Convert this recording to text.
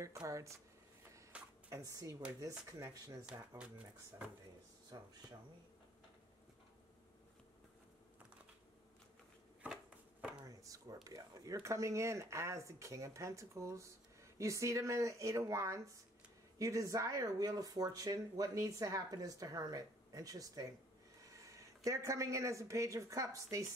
Cards and see where this connection is at over the next 7 days. So show me. All right, Scorpio. You're coming in as the King of Pentacles. You see them in the Eight of Wands. You desire Wheel of Fortune. What needs to happen is the Hermit. Interesting. They're coming in as a Page of Cups. They